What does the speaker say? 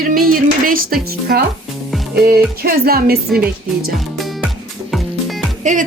20-25 dakika közlenmesini bekleyeceğim. Evet.